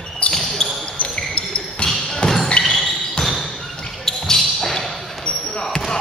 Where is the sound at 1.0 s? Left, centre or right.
Left.